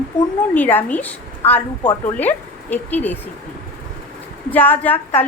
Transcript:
সম্পূর্ণ নিরামিষ আলু পটলের একটি রেসিপি। যা যাক তাহলে।